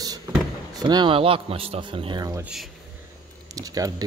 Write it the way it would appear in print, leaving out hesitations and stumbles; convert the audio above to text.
So now I lock my stuff in here, which you got to do.